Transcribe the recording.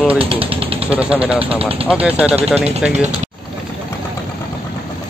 Sudah sampai dengan selamat. Oke, saya David Tony, thank you.